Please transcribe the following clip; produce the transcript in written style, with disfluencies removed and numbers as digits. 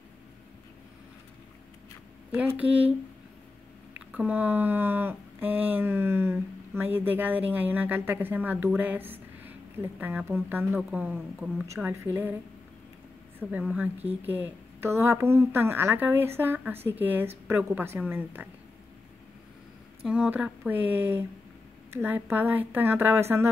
Y aquí, como en Magic the Gathering hay una carta que se llama Duress, que le están apuntando con muchos alfileres. Eso vemos aquí que todos apuntan a la cabeza, así que es preocupación mental. En otras, pues, las espadas están atravesando.